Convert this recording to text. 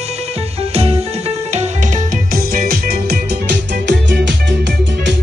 (no speech)